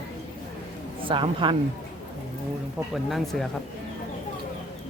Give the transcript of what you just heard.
3,000โอ้โหหลวงพ่อเปิ่นนั่งเสือครับ